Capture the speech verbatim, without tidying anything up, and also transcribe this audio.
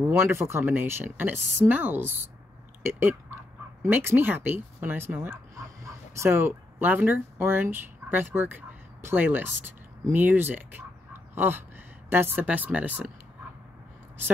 Wonderful combination. And it smells, it, it makes me happy when I smell it. So lavender, orange, breathwork, playlist, music. Oh, that's the best medicine.